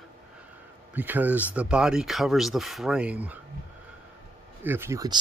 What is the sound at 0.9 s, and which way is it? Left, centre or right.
Speech, centre.